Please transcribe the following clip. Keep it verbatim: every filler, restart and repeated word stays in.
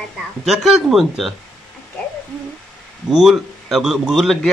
انت أكلت مو انت؟ أكلت. قول، بقول لك.